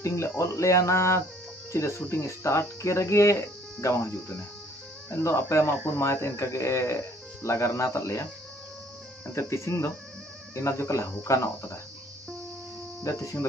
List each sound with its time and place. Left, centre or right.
0.0 s speech: left
3.8 s speech: left
5.2 s speech: left
9.3 s speech: left
13.1 s speech: left